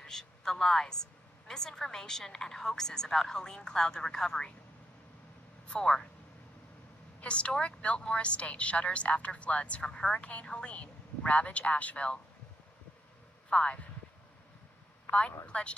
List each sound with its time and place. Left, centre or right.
0.0 s a woman's voice: centre
5.7 s a woman's voice: centre
7.2 s a woman's voice: centre
13.5 s speech: centre
15.0 s a man's voice: centre